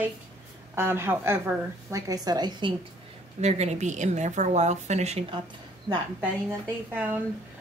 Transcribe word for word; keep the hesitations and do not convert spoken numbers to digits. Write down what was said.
Um, however, like I said, I think they're gonna be in there for a while finishing up that bedding that they found.